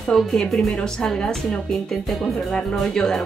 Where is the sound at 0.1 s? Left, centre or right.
Centre.